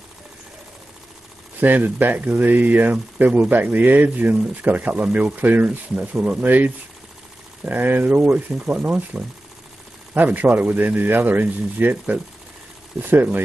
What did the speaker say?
Sanded back the beveled back the edge, and it's got a couple of mil clearance, and that's all it needs, and it all works in quite nicely. I haven't tried it with any of the other engines yet, but it certainly